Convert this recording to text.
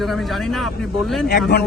আমি জানি না, আপনি বললেন। এক ঘন্টা।